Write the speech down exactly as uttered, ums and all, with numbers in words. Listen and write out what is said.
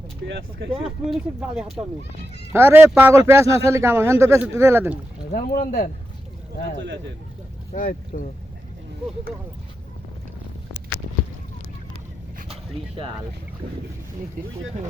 আরে পাগল, পেঁয়াজ না চালি কাম হ্যাঁ তো পেঁয়াজ রেলা দেন। ঝাল মুড়ান দেন। এই তো। বিশাল।